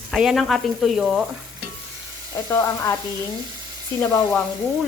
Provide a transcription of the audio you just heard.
Ayan ang ating tuyo. Ito ang ating sinabawang gulay.